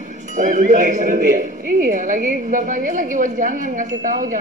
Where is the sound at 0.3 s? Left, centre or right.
Right.